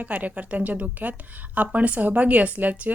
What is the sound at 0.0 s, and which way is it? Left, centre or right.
A woman's voice, right.